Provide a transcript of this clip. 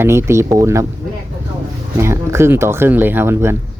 อันนี้ตีปูนครับ นี่ฮะครึ่งต่อครึ่งเลยครับเพื่อนๆ